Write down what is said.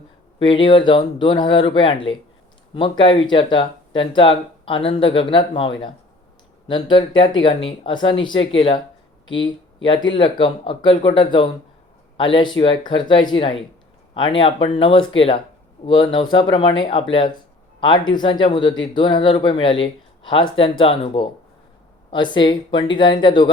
पेढीवर जाऊन 2000 रुपये आणले. मग काय विचारता, त्यांचा आनंद गगनात मावेना. नंतर त्या तिघांनी असा निश्चय केला की यातील रक्कम अक्कलकोटात जाऊन आल्याशिवाय खर्चायची नाही आणि आपण नवस केला व नवसाप्रमाणे आपल्यास 8 दिवसांच्या मुदतीत 2000 रुपये मिळाले, हाच त्यांचा अनुभव. असे पंडितांनी त्या दोघांना.